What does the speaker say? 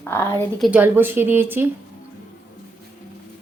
আর এদিকে জল বসিয়ে দিয়েছি।